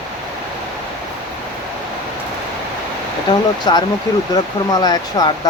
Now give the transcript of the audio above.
এটা হলো চারমুখী রুদ্রাক্ষর মালা 108।